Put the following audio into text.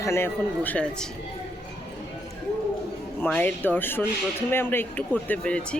এখানে এখন বসে আছি। মায়ের দর্শন প্রথমে আমরা একটু করতে পেরেছি।